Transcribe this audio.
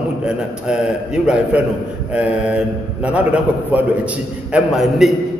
Mahmood ɛna yɛwura yɛfrɛ no Nana Addo Dankwa Akufo-Addo akyi ɛma nne.